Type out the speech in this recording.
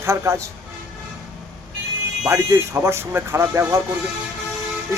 কাজ, বাড়িতে সবার সঙ্গে খারাপ ব্যবহার করবে। এই।